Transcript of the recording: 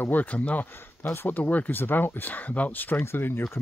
Work on that. That's what the work is about. It's about strengthening your